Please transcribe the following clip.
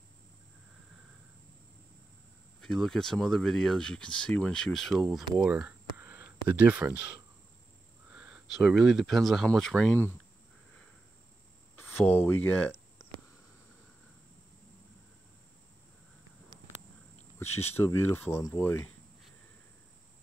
If you look at some other videos, you can see when she was filled with water, the difference. So it really depends on how much rain fall we get. But she's still beautiful, and boy,